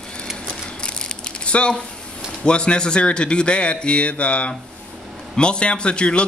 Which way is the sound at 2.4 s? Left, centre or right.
Centre.